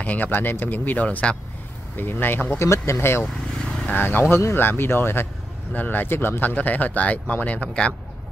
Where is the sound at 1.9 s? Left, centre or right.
Left.